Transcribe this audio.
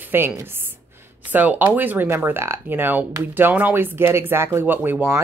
things. So always remember that, you know, we don't always get exactly what we want.